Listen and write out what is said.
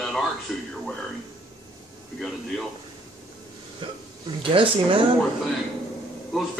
That arc suit you're wearing. We got a deal? I'm guessing, man. One more thing. Those